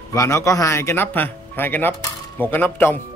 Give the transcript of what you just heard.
Và nó có hai cái nắp ha, hai cái nắp, một cái nắp trong.